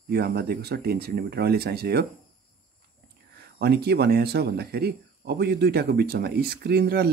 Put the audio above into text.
यो हामीलाई दिएको छ 10 सेन्टिमिटर, अहिले चाहिन्छ यो। अनि के भनेको छ भन्दाखेरि अब यो दुईटाको बिचमा स्क्रिन र